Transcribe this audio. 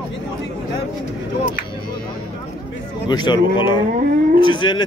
Go'shtlar buqalar. 350.